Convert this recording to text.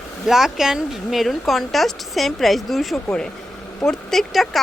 Black and maroon contrast, same price 200 করে। প্রত্যেকটা।